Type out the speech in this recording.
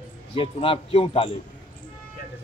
ये चुनाव क्यों टाले गए?